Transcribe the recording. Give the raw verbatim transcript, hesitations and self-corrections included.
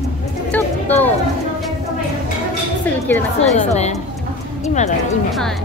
ちょっとすぐ着れなくなりそう。そうだね。今だね、今。はい。